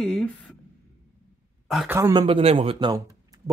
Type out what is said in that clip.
I can't remember the name of it now.